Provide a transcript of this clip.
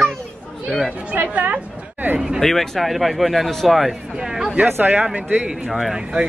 Do it. Are you excited about going down the slide? Yes, I am indeed. I am.